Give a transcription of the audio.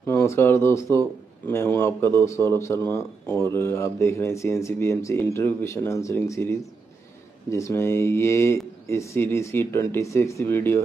नमस्कार दोस्तों, मैं हूं आपका दोस्त सौरभ शर्मा और आप देख रहे हैं CNC BMC interview question answering series, जिसमें ये इस सीरीज़ की 26th video.